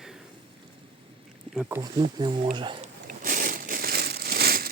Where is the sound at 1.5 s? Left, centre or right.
Centre.